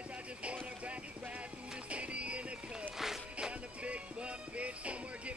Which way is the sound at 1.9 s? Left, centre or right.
Right.